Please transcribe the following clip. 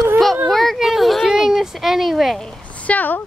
But we're gonna be doing this anyway. So,